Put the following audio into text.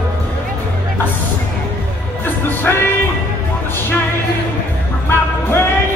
It's the same, what a shame, no matter where.